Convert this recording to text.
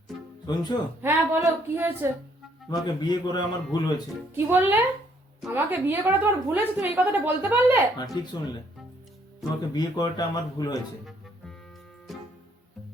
শুনছো? হ্যাঁ বলো, কি হয়েছে? তোমাকে বিয়ে করে আমার ভুল হয়েছে। কি বললে? আমাকে বিয়ে করা তোমার ভুল হয়েছে? তুমি এই কথাটা বলতে পারলে? হ্যাঁ, ঠিক শুনলে, তোমাকে বিয়ে করাটা আমার ভুল হয়েছে।